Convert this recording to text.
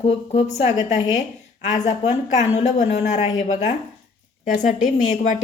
खूप खूप स्वागत आहे. आज आपण कानोलं बनवणार आहे बघा. त्यासाठी मी एक वाटी.